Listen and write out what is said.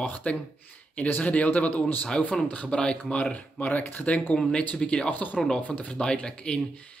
Verwagting. En dis 'n gedeelte wat ons hou van om te gebruik, maar ek het gedink om net so 'n bietjie die agtergrond daarvan te verduidelik. En